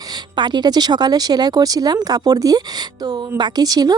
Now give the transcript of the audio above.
পাটিটা যে সকালে সেলাই করছিলাম কাপড় দিয়ে, তো বাকি ছিল।